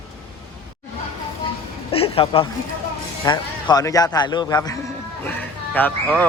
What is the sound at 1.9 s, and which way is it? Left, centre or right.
Speech, centre.